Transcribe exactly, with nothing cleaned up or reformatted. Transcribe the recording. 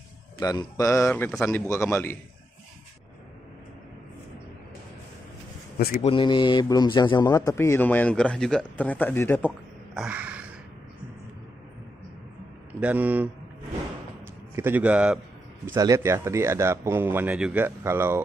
Dan perlintasan dibuka kembali. Meskipun ini belum siang-siang banget, tapi lumayan gerah juga ternyata di Depok. Ah. Dan kita juga bisa lihat ya, tadi ada pengumumannya juga kalau